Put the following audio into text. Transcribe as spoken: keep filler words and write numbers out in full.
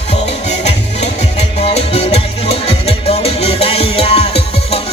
Bốn gì đây, bốn gì đây, bốn gì đây, bốn gì đây, bốn gì đây.